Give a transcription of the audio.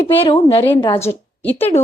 పేరు నరేన్ రాజన్. ఇతడు